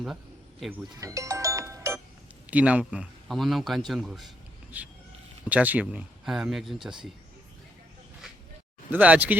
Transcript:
আমরা এগোতে থাকব। কি নাম আপনার? আমার নাম কাঞ্চন ঘোষ। চাষি আপনি? হ্যাঁ, আমি একজন চাষি। দাদা, আজকে।